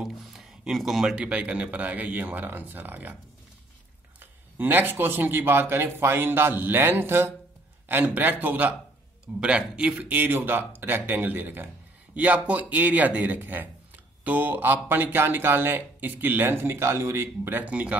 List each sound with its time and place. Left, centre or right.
0.0 s a sound: centre
1.1 s speech: centre
4.2 s speech: right
17.6 s speech: centre